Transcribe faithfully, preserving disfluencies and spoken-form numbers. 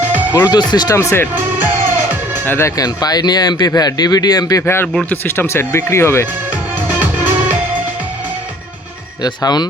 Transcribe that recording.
Bluetooth system set. হ্যাঁ দেখেন, Pioneer amplifier, D V D amplifier, Bluetooth system set বিক্রি হবে। সাউন্ড।